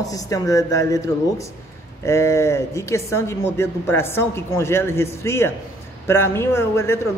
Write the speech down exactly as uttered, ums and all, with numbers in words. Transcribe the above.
Sistema da, da Electrolux, é, de questão de modelo de pressão que congela e resfria, para mim o Electrolux.